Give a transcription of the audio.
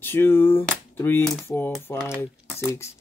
2, 3, 4, 5, 6.